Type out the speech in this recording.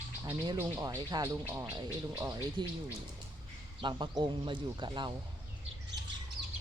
อันนี้ลุงอ๋อยค่ะ ลุงอ๋อย ลุงอ๋อยที่อยู่ บางปะกงมาอยู่กับเรา